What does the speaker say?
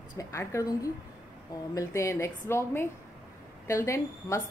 उसमें ऐड कर दूँगी। और मिलते हैं नेक्स्ट व्लॉग में। टिल then मस्त।